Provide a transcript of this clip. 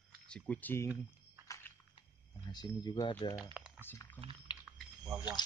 Si kucing. Nah, sini juga ada kasih makan. Wah, wah.